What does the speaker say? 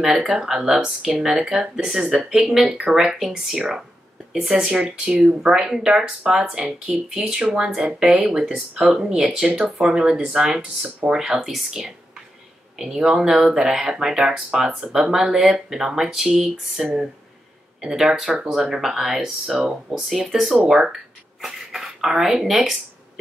SkinMedica. I love SkinMedica. This is the Pigment Correcting Serum. It says here to brighten dark spots and keep future ones at bay with this potent yet gentle formula designed to support healthy skin. And you all know that I have my dark spots above my lip and on my cheeks and the dark circles under my eyes. So we'll see if this will work. All right, next.